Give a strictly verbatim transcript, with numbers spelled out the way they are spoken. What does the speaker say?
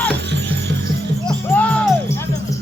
ஓய்.